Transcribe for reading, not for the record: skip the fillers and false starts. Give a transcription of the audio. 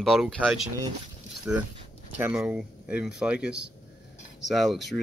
Bottle cage in here, if the camera will even focus. So that looks really